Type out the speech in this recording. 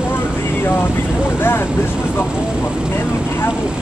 Before that, this was the home of M. Cavill.